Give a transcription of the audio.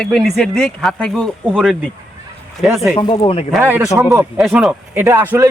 থাকবে নিচের দিক, হাত থাকবে উপরের দিক, ঠিক আছে? সম্ভব হবে নাকি? হ্যাঁ, এটা সম্ভব। এই শোনো, এটা আসলে।